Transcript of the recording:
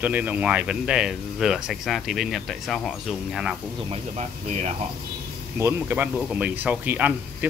Cho nên là ngoài vấn đề rửa sạch ra thì bên Nhật tại sao họ dùng, nhà nào cũng dùng máy rửa bát, vì là họ muốn một cái bát đũa của mình sau khi ăn tiếp.